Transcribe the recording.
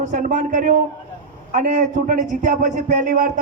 સન્માન કર્યું અને ચૂંટણી જીત્યા પછી પહેલી વાર.